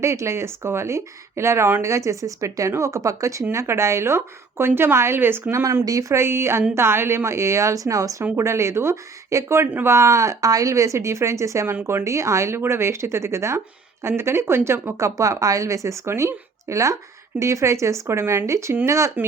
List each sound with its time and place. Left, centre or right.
0.0 s a woman's voice: right
5.8 s a woman's voice: right